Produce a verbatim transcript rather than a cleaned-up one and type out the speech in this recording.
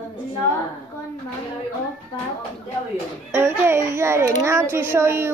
No con mami o papi. Okay, we got it. Now to show you.